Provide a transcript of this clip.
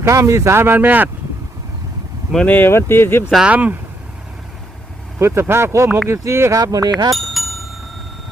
ข้ามอีสานบ้านแมด เมื่อนี้วันที่13 พฤษภาคม64ครับมื่อนี้ครับ